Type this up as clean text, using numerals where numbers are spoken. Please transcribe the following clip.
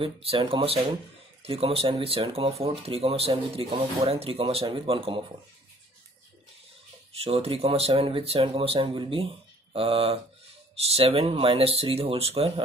With 7 comma 7, 3 comma 7 with 7 comma 4, 3 comma 7 with 3 comma 4 and 3 comma 7 with 1 comma 4. So 3 comma 7 with 7 comma 7 will be 7 minus 3 the whole square.